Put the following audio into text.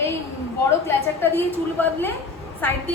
এই বড় ক্ল্যাচারটা দিয়ে চুল বাঁধলে সাইড দিয়ে।